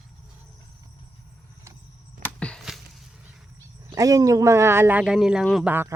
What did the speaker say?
Ayun yung mga alaga nilang baka.